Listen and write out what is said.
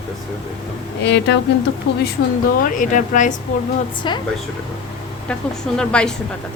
এটাও কিন্তু খুবই সুন্দর। এটার প্রাইস পড়বে হচ্ছে 2200 টাকা। এটা খুব সুন্দর, 2200 টাকা।